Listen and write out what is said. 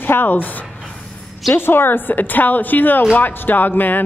Tells. This horse, she's a watchdog, man.